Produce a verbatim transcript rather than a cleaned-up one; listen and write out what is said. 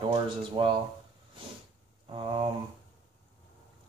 Doors as well. Um,